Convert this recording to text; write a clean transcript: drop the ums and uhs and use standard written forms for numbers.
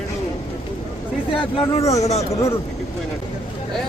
CCI.